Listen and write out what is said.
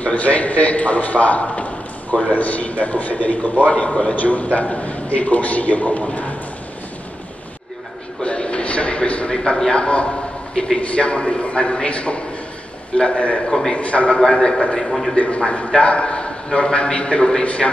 Presente, ma lo fa col sindaco Federico Boni, con la giunta e il consiglio comunale. È una piccola riflessione questo, noi parliamo e pensiamo all'UNESCO come salvaguardia del patrimonio dell'umanità, normalmente lo pensiamo.